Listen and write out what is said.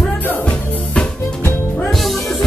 Brenda. Brenda, we're missing.